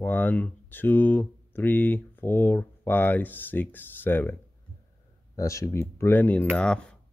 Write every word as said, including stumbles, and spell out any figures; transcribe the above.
One, two, three, four, five, six, seven. That should be plenty enough.